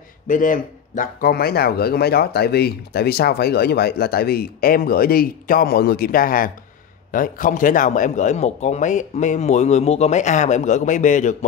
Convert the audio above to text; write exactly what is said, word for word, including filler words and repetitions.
Bên em đặt con máy nào gửi con máy đó. Tại vì tại vì sao phải gửi như vậy? Là tại vì em gửi đi cho mọi người kiểm tra hàng. Đấy, không thể nào mà em gửi một con máy, mọi người mua con máy A mà em gửi con máy B được.